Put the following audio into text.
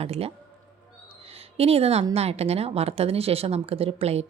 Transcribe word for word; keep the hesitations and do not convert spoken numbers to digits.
പാടില്ല. ഇനി ഇത് നന്നായിട്ടിങ്ങനെ വറുത്തതിന് ശേഷം നമുക്കിതൊരു പ്ലേറ്റ്.